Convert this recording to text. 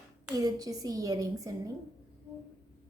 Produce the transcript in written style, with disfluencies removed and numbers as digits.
ఇది వచ్చేసి ear rings అండి.